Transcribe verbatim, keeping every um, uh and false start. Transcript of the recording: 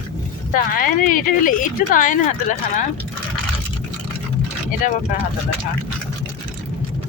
তা আয়নের এটা হলে, এটা তো আয়নের হাতে লেখা না, এটা আবার কার হাতে লেখা?